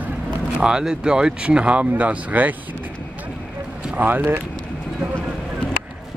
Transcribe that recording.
Alle Deutschen haben das Recht, alle.